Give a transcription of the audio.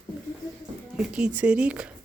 Який це рік?